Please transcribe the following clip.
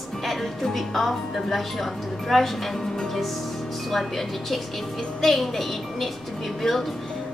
Add a little bit of the blusher onto the brush and just swipe it onto the cheeks. If you think that it needs to be built.